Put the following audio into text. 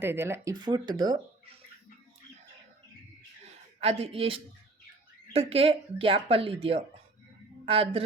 ಇದೆಯಲ್ಲ ಈ ಫುಟ್ದು, ಅದು ಎಷ್ಟಕ್ಕೆ ಗ್ಯಾಪಲ್ಲಿದೆಯೋ ಅದ್ರ.